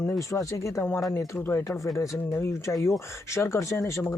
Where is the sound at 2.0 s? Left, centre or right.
Left.